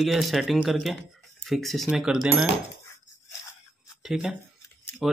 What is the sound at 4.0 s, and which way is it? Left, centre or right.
Speech, centre.